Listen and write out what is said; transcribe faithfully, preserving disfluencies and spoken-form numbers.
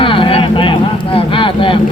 แต้ม ห้าแต้ม